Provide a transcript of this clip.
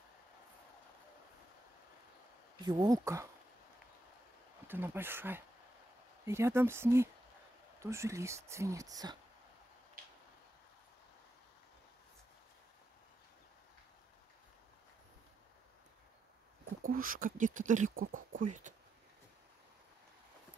Елка. Вот она большая. И рядом с ней тоже лиственница. Кукушка где-то далеко кукует.